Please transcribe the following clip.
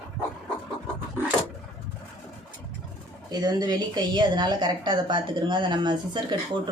இது வந்து வெளிக்கை, அதனால் கரெக்டாக அதை பார்த்துக்கிறோங்க. அதை நம்ம சிசர் கட் போட்டு.